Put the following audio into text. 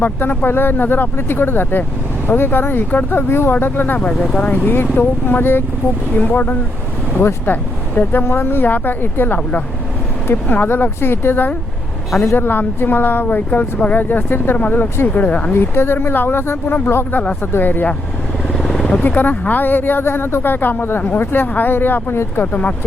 बघताना पहिलं नजर आपली तिकडे जाते. ओके, कारण इकडचा व्ह्यू अडकला नाही पाहिजे, कारण ही टोपमध्ये एक खूप इम्पॉर्टंट गोष्ट आहे. त्याच्यामुळं मी इथे लावलं की माझं लक्ष इथे जाईल आणि जर लांबची मला व्हेकल्स बघायचे असतील तर माझं लक्ष इकडे जाईल. आणि इथे जर मी लावलं असतं, पूर्ण ब्लॉक झाला असता तो एरिया. ओके, कारण हा एरिया जो आहे ना, तो काय कामाचा नाही. मोस्टली हा एरिया आपण यूज करतो मागच्या.